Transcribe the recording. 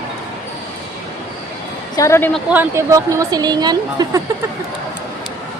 Syaro di makuha ang tibok nimo silingan.